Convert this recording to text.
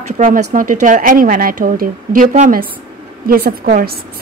To promise not to tell anyone I told you. Do you promise? Yes, of course.